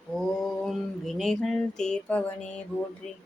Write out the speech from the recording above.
ஓம் வினைகள் தீர்ப்பவனே போற்றி.